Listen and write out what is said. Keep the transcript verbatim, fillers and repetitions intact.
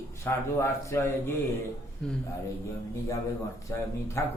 সাধু আশ্রয়ে যে হুম। তারে যেমনি যাবে গোস্বামী ঠাকুর।